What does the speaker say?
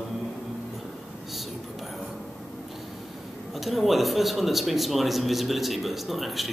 Superpower. I don't know why, the first one that springs to mind is invisibility, but it's not actually.